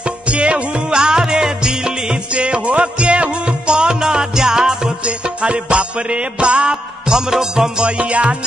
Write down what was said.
केहू आवे दिल्ली से हो केहू पंजाब से। अरे बाप रे बाप हमरो बम्बैया।